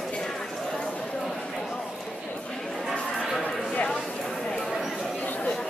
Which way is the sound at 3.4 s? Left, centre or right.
Left.